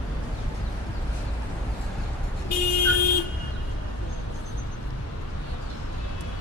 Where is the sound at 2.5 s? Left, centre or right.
Left.